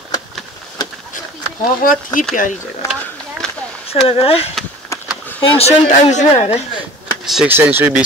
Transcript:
बहुत ही प्यारी जगह, अच्छा लग रहा है, एंशिएंट टाइम्स में आ रहा है। 6th century.